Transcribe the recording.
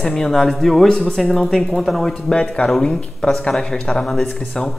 Essa é a minha análise de hoje. Se você ainda não tem conta na 8bet, cara, o link para se cadastrar estará na descrição.